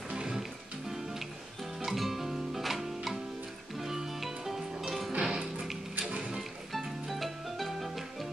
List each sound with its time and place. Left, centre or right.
0.1 s music: centre
1.9 s music: centre